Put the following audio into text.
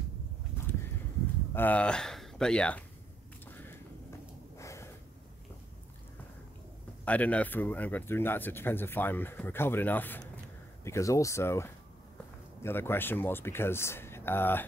But yeah. I don't know if I'm going to do that. It depends if I'm recovered enough, because also the other question was because